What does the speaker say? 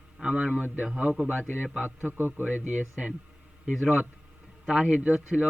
আমার মধ্যে হক ও বাতিলের পার্থক্য করে দিয়েছেন। হিজরত। তার হিজরত ছিল।